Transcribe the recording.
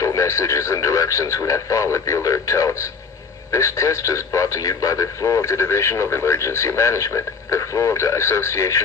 Messages and directions who have followed the alert tones. This test is brought to you by the Florida Division of Emergency Management, the Florida Association.